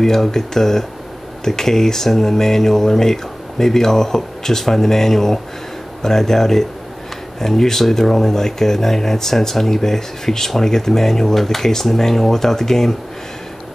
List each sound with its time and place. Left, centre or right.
0.0 s speech: centre